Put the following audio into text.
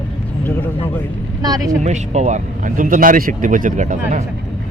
तुमच्याकडे नाव काय? नारी शक्ती. उमेश पवार. आणि तुमचं नारी शक्ती बचत गटाचं ना? नारी शक्ती.